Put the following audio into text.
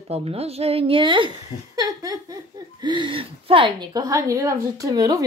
Pomnożenie. Fajnie, kochani, my Wam życzymy również.